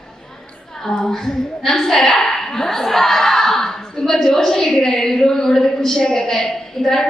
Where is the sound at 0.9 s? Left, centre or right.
Centre.